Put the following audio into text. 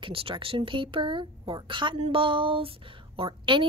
Construction paper or cotton balls or any.